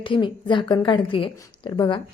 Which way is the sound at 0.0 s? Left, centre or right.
Centre.